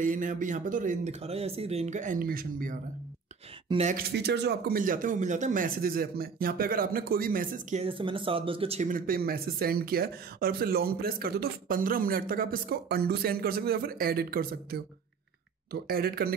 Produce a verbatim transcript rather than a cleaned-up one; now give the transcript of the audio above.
Rain है अभी यहाँ पे तो रेन दिखा रहा है, ऐसे ही रेन का एनिमेशन भी आ रहा है। नेक्स्ट फीचर जो आपको मिल जाते हैं वो मिल जाता है मैसेजेस ऐप में। यहाँ पे अगर आपने कोई भी मैसेज किया है, जैसे मैंने सात बजकर छः मिनट पे मैसेज सेंड किया है और आपसे लॉन्ग प्रेस करते हो तो पंद्रह मिनट तक आप इसको अंडू सेंड कर सकते हो या फिर एडिट कर सकते हो। तो एडिट करने।